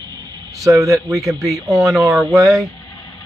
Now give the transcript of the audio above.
so that we can be on our way.